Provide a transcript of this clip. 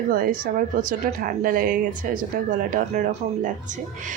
Voice, আমার প্রচণ্ড ঠান্ডা লেগে গেছে, ওই জন্য গলাটা অন্যরকম লাগছে।